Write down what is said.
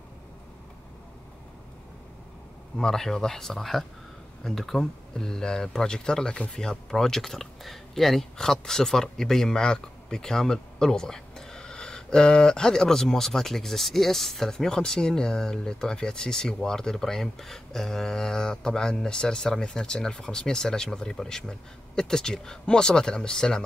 ما راح يوضح صراحة عندكم البروجيكتور، لكن فيها بروجيكتور، يعني خط سفر يبين معاك بكامل الوضوح. هذه أبرز مواصفات لكزس ES 350 اللي طبعا فئة CC وارد البرايم. طبعا سعر السيارة 192,500، السعر لا يشمل ضريبة ولا يشمل التسجيل. مواصفات الأمن السلامة.